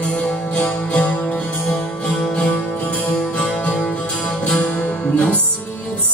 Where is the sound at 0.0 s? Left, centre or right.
Left.